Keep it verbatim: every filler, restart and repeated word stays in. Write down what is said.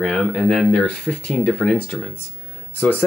And then there's fifteen different instruments. So